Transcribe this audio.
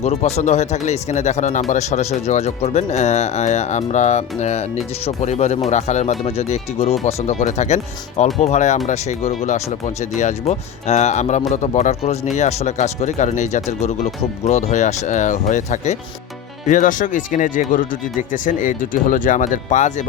গরু পছন্দ হয়ে থাকলে স্ক্রিনে দেখানো নাম্বারে সরাসরি যোগাযোগ করবেন। আমরা নিজস্ব পরিবার এবং রাখালের মাধ্যমে যদি একটি গরু পছন্দ করে থাকেন, অল্প ভাড়ায় আমরা সেই গরুগুলো আসলে পৌঁছে দিয়ে আসবো। আমরা মূলত বর্ডার ক্রস নিয়ে আসলে কাজ করি, কারণ এই জাতের গরুগুলো খুব গ্রোথ হয়ে থাকে। প্রিয় দর্শক, স্ক্রিনে যে গরু দুটি দেখতেছেন এই দুটি হলো যে আমাদের পাঁচ এবং